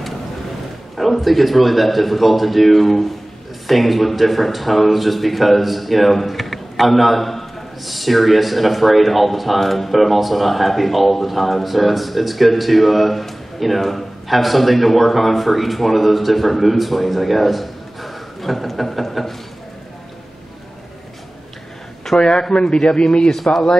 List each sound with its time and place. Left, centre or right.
0.9 s a man's voice: centre
22.2 s a man's voice: left